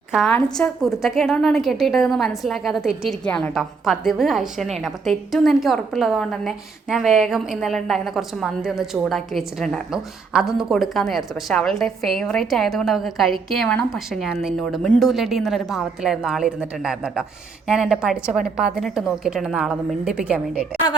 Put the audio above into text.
കാണിച്ച കുരുത്തക്കേടുകൊണ്ടാണ് കെട്ടിയിട്ടതെന്ന് മനസ്സിലാക്കാതെ തെറ്റിയിരിക്കുകയാണ് കേട്ടോ. പതിവ് ആഴ്ച തന്നെയാണ്. അപ്പോൾ തെറ്റൊന്നും എനിക്ക് ഉറപ്പുള്ളത് കൊണ്ട് തന്നെ ഞാൻ വേഗം ഇന്നലെ ഉണ്ടായിരുന്ന കുറച്ച് മന്തി ഒന്ന് ചൂടാക്കി വെച്ചിട്ടുണ്ടായിരുന്നു. അതൊന്ന് കൊടുക്കാമെന്ന് വിചാരിച്ചു. പക്ഷേ അവളുടെ ഫേവറേറ്റ് ആയതുകൊണ്ട് അവൾക്ക് കഴിക്കുകയും വേണം. പക്ഷേ ഞാൻ നിന്നോട് മിണ്ടൂലടി എന്നുള്ളൊരു ഭാവത്തിലായിരുന്നു ആളിരുന്നിട്ടുണ്ടായിരുന്നു കേട്ടോ. ഞാൻ എന്റെ പഠിച്ച പണി 18 നോക്കിയിട്ടുണ്ട് ആളൊന്ന് മിണ്ടിപ്പിക്കാൻ വേണ്ടിയിട്ട്.